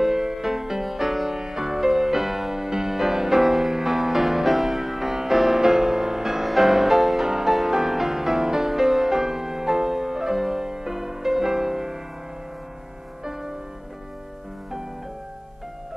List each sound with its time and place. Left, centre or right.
0.0 s music: centre
13.2 s music: centre